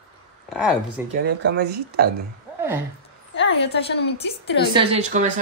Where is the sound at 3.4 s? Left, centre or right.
Left.